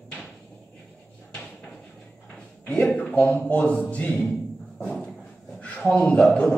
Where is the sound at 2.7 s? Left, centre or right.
Centre.